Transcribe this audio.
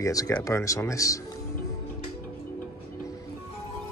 Yet to get a bonus on this.